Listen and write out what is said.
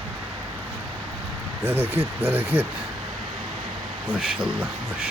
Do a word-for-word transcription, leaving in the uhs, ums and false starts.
Bereket, bereket. Maşallah, maşallah.